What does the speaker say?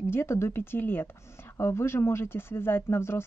Где-то до 5 лет. Вы же можете связать на взрослый.